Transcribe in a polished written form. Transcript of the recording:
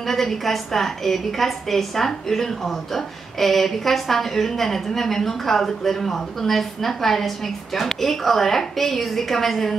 De birkaç değişen ürün oldu. Birkaç tane ürün denedim ve memnun kaldıklarım oldu. Bunları sizinle paylaşmak istiyorum. İlk olarak bir yüz yıkama jelini